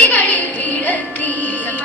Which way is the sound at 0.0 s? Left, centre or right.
Left.